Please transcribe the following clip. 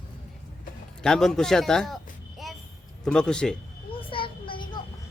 Camp ಬಂದು ಖುಷಿ ಆತಾ? ತುಂಬ ಖುಷಿ. ಹ್ಞೂ ಸರ್, ನನಗೂ.